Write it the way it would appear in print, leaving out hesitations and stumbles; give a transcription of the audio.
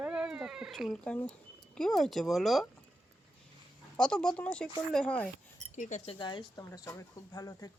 দেখো চুলকানি, কি হয়েছে বলো? অত বদমাশি করলে হয়? ঠিক আছে গাইস, তোমরা সবাই খুব ভালো থেকো।